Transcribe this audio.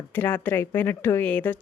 అర్ధరాత్రి అయిపోయినట్టు ఏదో.